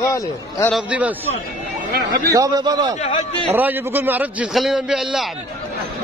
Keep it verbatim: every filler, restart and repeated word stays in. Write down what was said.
غالي اعرف دي بس. كم يا بطل؟ الراجل بيقول ما عرفتش تخلينا نبيع اللحم.